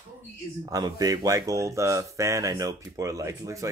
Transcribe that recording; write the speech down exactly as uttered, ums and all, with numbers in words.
I'm a big white gold uh, fan. I know people are like, it looks like